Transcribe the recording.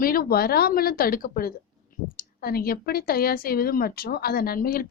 மேலும் வராமலும் தடுக்கப்படுது. அதனை எப்படி தயார் செய்வது மற்றும் அதன் நன்மைகள்.